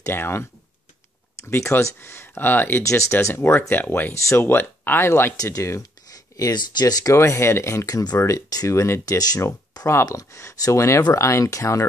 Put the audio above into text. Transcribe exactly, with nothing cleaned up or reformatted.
Down because uh, it just doesn't work that way. So what I like to do is just go ahead and convert it to an additional problem. So whenever I encounter